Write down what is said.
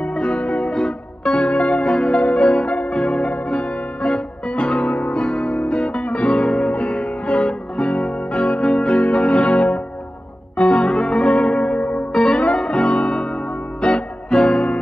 (no speech)